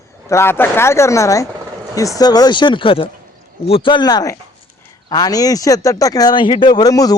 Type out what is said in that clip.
तर आता काय करणार आहे, ही सगळं शेणखत उचलणार आहे आणि शेतात टाकणार आहे, ही डबरं.